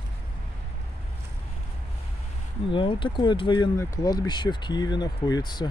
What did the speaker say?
Да, вот такое вот военное кладбище в Киеве находится.